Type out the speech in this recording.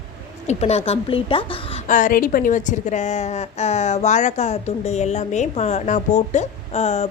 இப்போ நான் கம்ப்ளீட்டாக ரெடி பண்ணி வச்சுருக்கிற வாழைக்காய் துண்டு எல்லாமே நான் போட்டு.